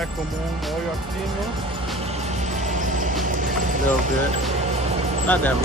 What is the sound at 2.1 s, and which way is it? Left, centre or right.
Music, centre.